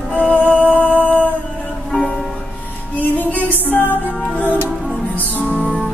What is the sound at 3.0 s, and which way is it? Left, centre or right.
Music, left.